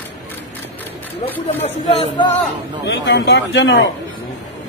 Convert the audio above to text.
Unakuja Mashujaa Star. Welcome back, General.